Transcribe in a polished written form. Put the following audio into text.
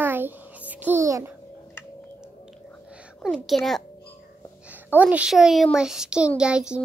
My skin. I'm gonna get up. I want to show you my skin, guys.